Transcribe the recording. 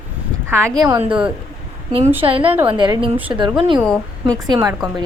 ಹಾಗೆ ಒಂದು ನಿಮಿಷ ಇಲ್ಲಾಂದರೆ 1-2 ನಿಮಿಷದವರೆಗೂ ನೀವು ಮಿಕ್ಸಿ ಮಾಡ್ಕೊಂಬಿಡಿ.